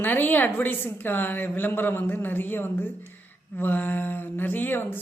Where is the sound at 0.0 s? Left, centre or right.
Left.